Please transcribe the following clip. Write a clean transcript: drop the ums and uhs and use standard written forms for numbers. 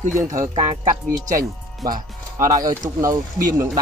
គឺយើងត្រូវការកាត់វាចេញបាទអត់ឲ្យទុកនៅបៀមនឹង។